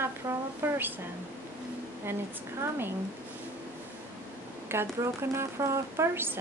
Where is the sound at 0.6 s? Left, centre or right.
Right.